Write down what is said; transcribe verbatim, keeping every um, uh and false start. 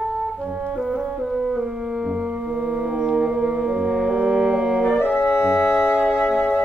(no speech)